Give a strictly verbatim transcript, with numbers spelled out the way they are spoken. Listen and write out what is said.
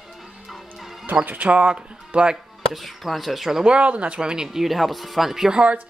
Talk, talk, talk. Black just plans to destroy the world, and that's why we need you to help us to find the pure hearts.